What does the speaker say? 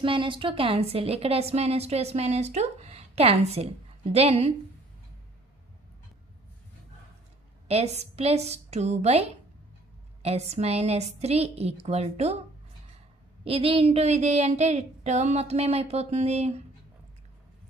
Minus 2 cancel, ఇక్కడ s minus 2 s minus 2 cancel. Then s plus 2 by s minus 3 equal to ఇది into ఇది అంటే term మొత్తం ఏమైపోతుంది?